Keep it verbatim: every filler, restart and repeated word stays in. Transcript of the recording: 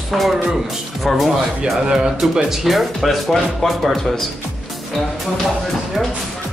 Four rooms. Four rooms? Five, yeah, there are two beds here. Parece quatro, quatro quartos, parece. Yeah, two beds here.